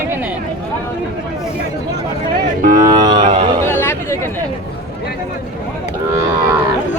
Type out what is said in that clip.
কেনে?